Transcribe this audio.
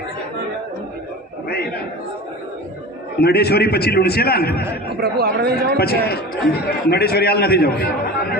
ભાઈ, નડેશ્વરી પછી લુણસેલા ને? પ્રભુ, આપણે પછી નડેશ્વરી હાલ નથી જવું.